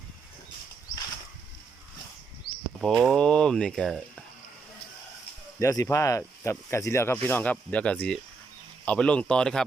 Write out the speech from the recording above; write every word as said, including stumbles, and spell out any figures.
ผมนี่ก็ เดี๋ยวสิพากับกสิเลียวครับพี่น้องครับเดี๋ยวกสิ เอาไปลงต่อนะครับ